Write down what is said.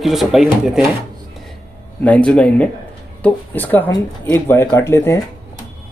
की जो सप्लाई हम देते हैं 909 में, तो इसका हम एक वायर काट लेते हैं।